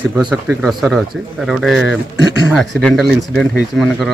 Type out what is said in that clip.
Shivshakti crusher ଅଛି, ତାର ଗୋଟେ ଆକ୍ସିଡେଣ୍ଟାଲ ଇନସିଡେଣ୍ଟ ହେଇଛି ମନେକର।